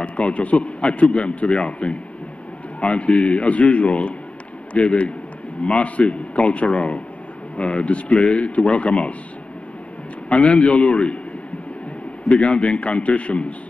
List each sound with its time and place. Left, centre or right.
0.0 s a man's voice: left
10.3 s a man's voice: left
12.3 s a man's voice: left